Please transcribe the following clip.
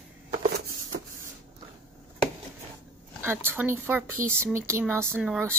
A 24-piece Mickey Mouse and Rose.